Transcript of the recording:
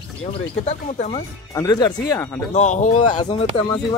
Sí, hombre, ¿qué tal? ¿Cómo te llamas? Andrés García. Andrés. No jodas, ¿dónde te llamas igual?